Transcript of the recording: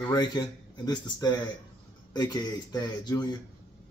Rankin, and this the Stag, aka Stag Jr.